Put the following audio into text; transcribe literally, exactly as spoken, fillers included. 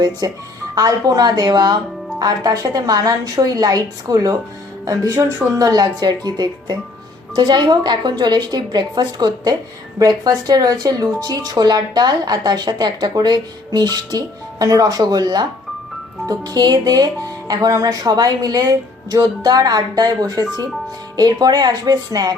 হয়েছে। আলপনা দেওয়া আর তার সাথে মানানসই লাইটসগুলো ভীষণ সুন্দর লাগছে আর কি দেখতে। তো যাই হোক, এখন চলে এসেছি ব্রেকফাস্ট করতে। ব্রেকফাস্টে রয়েছে লুচি, ছোলার ডাল আর তার সাথে একটা করে মিষ্টি, মানে রসগোল্লা। তো খেয়ে দিয়ে এখন আমরা সবাই মিলে জোরদার আড্ডায় বসেছি। এরপরে আসবে স্ন্যাক্স।